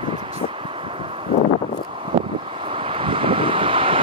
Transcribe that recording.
(no speech)